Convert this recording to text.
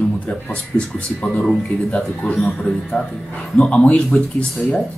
Йому треба по списку всі подарунки віддати, кожного привітати. Ну, а мої ж батьки стоять.